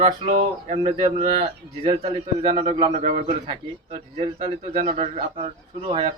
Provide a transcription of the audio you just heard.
আসলে এমনিতে আমরা ডিজেল চালিত জেনারেটরগুলো আমরা ব্যবহার করে থাকি। তো ডিজেল চালিত জেনারেটর আপনার শুরু হয়।